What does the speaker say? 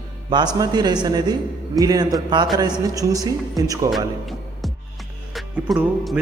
Basmati rice అనేది వీలైనంత పాత రైస్ని చూసి ఎంచుకోవాలి. ఇప్పుడు.